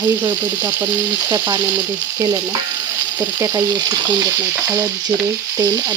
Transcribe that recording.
काही गडबडीत आपण नुसत्या पाण्यामध्ये केलं ना तर त्या काही व्यवस्थित होऊन जात नाहीत. हळद, जिरे, तेल.